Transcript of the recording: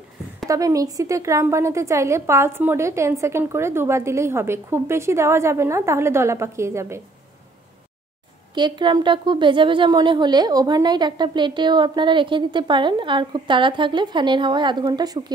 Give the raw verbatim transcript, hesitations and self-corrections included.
তবে মিক্সিতে ক্রাম বানাতে চাইলে পালস মোডে টেন সেকেন্ড করে দুবার দিলেই হবে, খুব বেশি দেওয়া যাবে না, তাহলে দলা পাকিয়ে যাবে। কেক ক্রামটা খুব ভেজা ভেজা মনে হলে ওভারনাইট একটা প্লেটেও আপনারা রেখে দিতে পারেন, আর খুব তাড়া থাকলে ফ্যানের হাওয়ায় আধ ঘন্টা শুকিয়ে।